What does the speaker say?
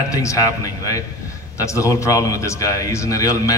Things happening, right? That's the whole problem with this guy. He's in a real mess.